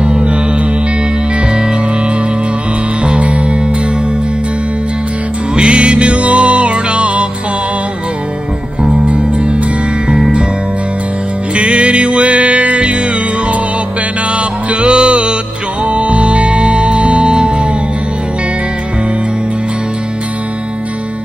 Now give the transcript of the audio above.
Lead me, Lord, I'll follow. Anywhere you open up the door.